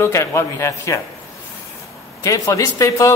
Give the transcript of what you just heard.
Look at what we have here. Okay, for this paper,